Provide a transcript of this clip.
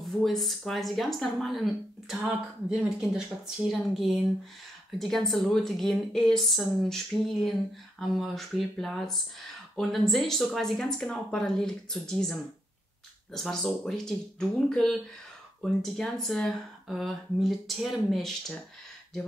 Wo es quasi ganz normalen Tag, wir mit Kindern spazieren gehen, die ganzen Leute gehen essen, spielen am Spielplatz. Und dann sehe ich so quasi ganz genau parallel zu diesem. Das war so richtig dunkel und die ganze Militärmächte, die